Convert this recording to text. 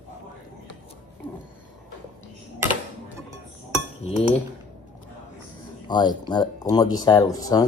Aqui. Olha, como eu disse a ela, o sangue.